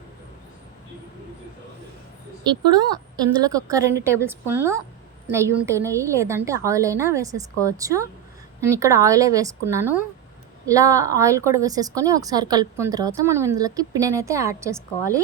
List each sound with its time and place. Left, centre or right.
2.7 s a woman's voice: centre